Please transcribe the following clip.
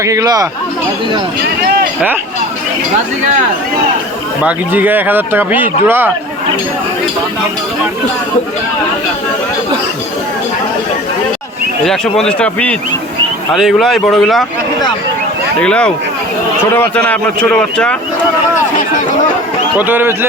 এগুলা? হ্যাঁ, বাকি জিগা 1000 টাকা পিস জোড়া। এই 150 টাকা পিস। আর এগুলা, এই বড়গুলা, এগুলাও ছোট বাচ্চা না আপনার? ছোট বাচ্চা কত করে বেচলে?